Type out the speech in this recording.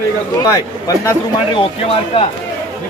रुपये, 50 रुपये, ओके मार्का.